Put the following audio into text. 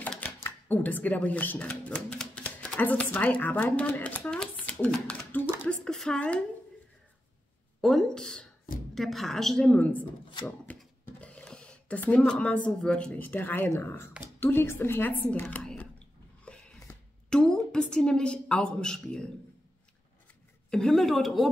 Oh, das geht aber hier schnell, ne? Also zwei arbeiten an etwas. Oh, du bist gefallen. Und der Page der Münzen. So. Das nehmen wir auch mal so wörtlich, der Reihe nach. Du liegst im Herzen der Reihe. Du bist hier nämlich auch im Spiel. Im Himmel dort oben.